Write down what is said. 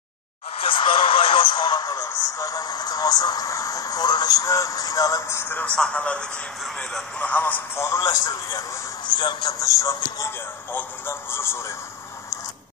Hamkasblarim va yosh xonandalar, sizlardan iltimosim, bu ko'rinishni qiynalib tiktirib sahnalarda kiyib yurmanglar. Buni hammasi qonunlashtirilgan, juda ham katta shtrafga ega. Oldindan uzr so'rayman.